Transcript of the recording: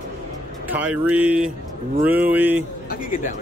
Kyrie, Rui. I can get down.